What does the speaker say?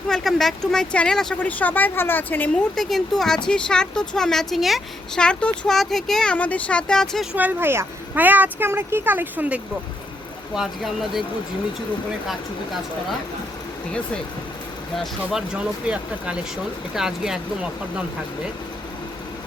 Welcome back to my channel. আশা করি সবাই ভালো আছেন। এই মুহূর্তে কিন্তু আছি সার্থ ছোঁয়া ম্যাচিংয়ে। সার্থ ছোঁয়া থেকে আমাদের সাথে আছে সোহেল ভাইয়া। ভাইয়া, আজকে আমরা কি কালেকশন দেখব? তো আজকে আমরা দেখবো জিমিচুর উপরে কারচুপি কাজ করা, ঠিক আছে? যা সবার জনপ্রিয় একটা কালেকশন। এটা আজকে একদম অফার দাম থাকবে।